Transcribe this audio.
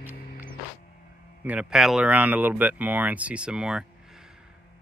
I'm gonna paddle around a little bit more and see some more.